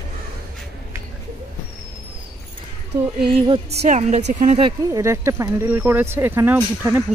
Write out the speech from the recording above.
তো এই হচ্ছে আমরা যেখানে থাকি, এটা একটা প্যান্ডেল করেছে, এখানেও ভুটানে।